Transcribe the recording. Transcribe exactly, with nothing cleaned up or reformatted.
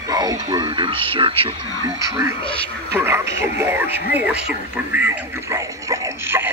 Outward in search of nutrients. Perhaps a large morsel for me to devour.